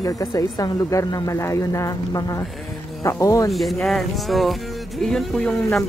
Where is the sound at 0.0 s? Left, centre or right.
Left.